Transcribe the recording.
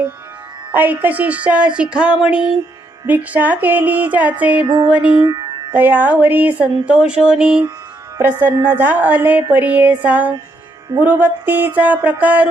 ऐक शिष्या शिखामणी, भिक्षा केली ज्याचे भुवनी, तयावरी संतोषोनी प्रसन्न झाले परियेसा. गुरुभक्तीचा प्रकारू.